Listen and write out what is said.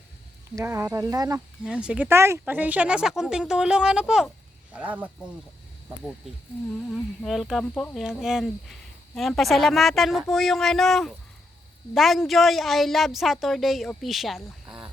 Nag-aaral na, no? Yan, sige tay, pasensya na sa kunting tulong, ano po. Salamat pong mabuti. Welcome po. Ayan, and ayan, pasalamatan mo po yung ano, Danjoy I Love Saturday Official. Ah.